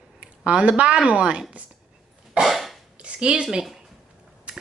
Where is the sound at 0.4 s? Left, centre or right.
Right.